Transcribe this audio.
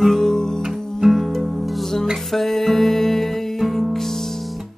Rules and fakes.